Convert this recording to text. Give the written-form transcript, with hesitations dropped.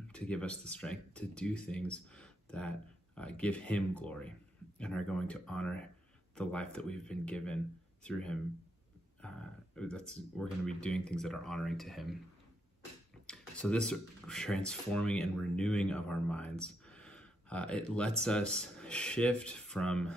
to give us the strength to do things that give him glory and are going to honor the life that we've been given through him. We're going to be doing things that are honoring to him. So this transforming and renewing of our minds, it lets us shift from